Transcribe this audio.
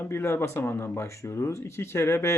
Birler basamağından başlıyoruz. 2 kere 5.